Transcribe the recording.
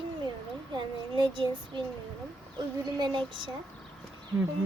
Bilmiyorum. Yani ne cins bilmiyorum. Öbürü menekşe. Hı.